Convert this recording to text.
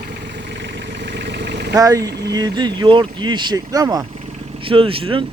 Her yiğidi yoğurt yiyiş şekli ama şöyle düşünün.